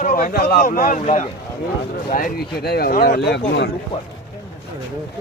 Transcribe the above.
લાભ લે એવું લાગે. જાહેર વિશે.